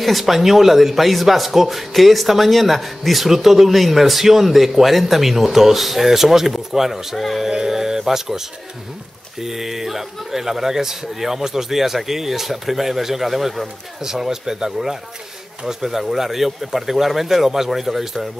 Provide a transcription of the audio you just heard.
Española del País Vasco que esta mañana disfrutó de una inmersión de 40 minutos. Somos guipuzcoanos, vascos. Y la verdad que llevamos 2 días aquí y es la primera inmersión que hacemos, pero es algo espectacular. Algo espectacular. Yo particularmente lo más bonito que he visto en el mundo.